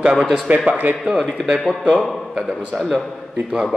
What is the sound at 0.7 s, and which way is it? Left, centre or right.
Speech, right.